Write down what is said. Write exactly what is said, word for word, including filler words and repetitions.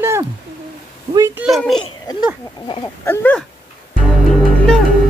Lang. Wait lang eh. Ala. Ala. Ala.